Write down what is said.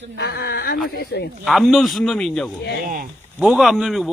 암놈 있어요. 암놈 순놈이 있냐고. 예. 뭐가 암놈이고.